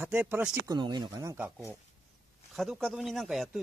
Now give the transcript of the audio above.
硬いプラスチックの方がいいのか、なんかこう、角角になんかやっとい